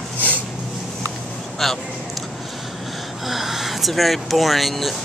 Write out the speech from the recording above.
Wow. It's a very boring